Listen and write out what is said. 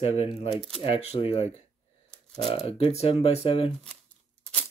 Like actually like a good 7x7.